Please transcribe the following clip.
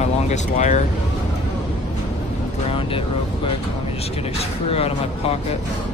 My longest wire. Ground it real quick. Let me just get a screw out of my pocket.